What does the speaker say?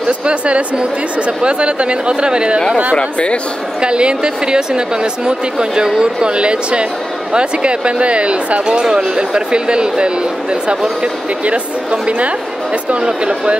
Entonces puedes hacer smoothies, o sea, puedes darle también otra variedad. Claro, frappés. Caliente, frío, sino con smoothie, con yogur, con leche. Ahora sí que depende del sabor o el perfil del sabor que quieras combinar, es con lo que lo puedes.